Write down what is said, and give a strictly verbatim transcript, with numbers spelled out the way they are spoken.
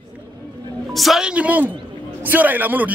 Sasa ni Mungu, sio Raila Amolo Odinga.